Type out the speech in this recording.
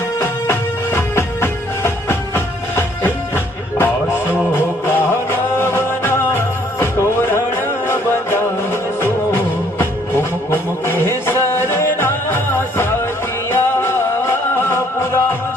આસો પાલવના તોરણ બંધાવશું, કુમકુમ કેસરના સાજિયા પુરાવશું.